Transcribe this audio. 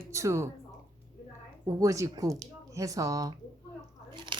배추 우거지국 해서.